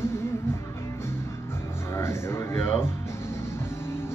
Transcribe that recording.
All right, here we go.